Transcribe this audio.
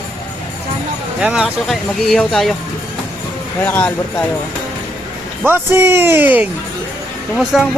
Kaya mga kasuke, mag-iihaw tayo. Kaya naka-albor tayo. Bossing! Kumusta ang